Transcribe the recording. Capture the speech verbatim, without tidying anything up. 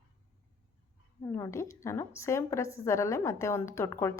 ನೋಡಿ, ನಾನು ಸೇಮ್ ಪ್ರೊಸೀಜರಲ್ಲೇ ಮತ್ತೆ ಒಂದು ತೊಟ್ಕೊಳ್ತಾ.